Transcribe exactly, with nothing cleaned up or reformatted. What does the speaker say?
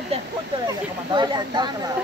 Te escucho, le como andaba con chocolate.